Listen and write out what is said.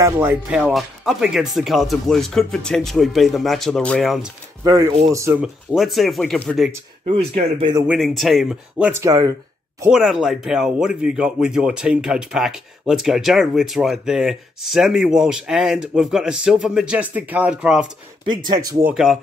Adelaide Power up against the Carlton Blues could potentially be the match of the round. Very awesome. Let's see if we can predict who is going to be the winning team. Let's go. Port Adelaide Power, what have you got with your team coach pack? Let's go. Jared Witts right there. Sammy Walsh, and we've got a silver Majestic Cardcraft, Big Tex Walker.